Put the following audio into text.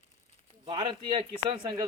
ಭಾರತೀಯ ಕಿಸಾನ್ ಸಂಘದ.